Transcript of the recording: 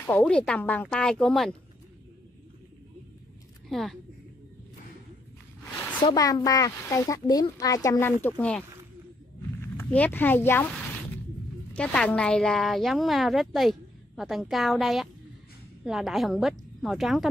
Củ thì tầm bàn tay của mình. Ha. Số 33 cây tháp biếm 350.000. Ghép hai giống. Cái tầng này là giống Redty và tầng cao đây á là Đại Hồng Bích màu trắng.